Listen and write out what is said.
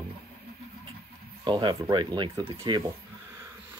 I'll have the right length of the cable.